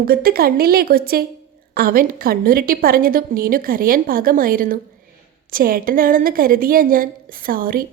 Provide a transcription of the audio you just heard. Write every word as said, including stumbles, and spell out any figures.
മുഖത്ത് കണ്ണില്ലേ കൊച്ചേ? അവൻ കണ്ണുരുട്ടി പറഞ്ഞതും നീനു കരയാൻ പാകമായിരുന്നു. ചേട്ടനാണെന്ന് കരുതിയാ ഞാൻ, സോറി.